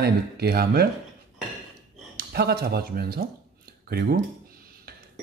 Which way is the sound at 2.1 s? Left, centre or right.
Right.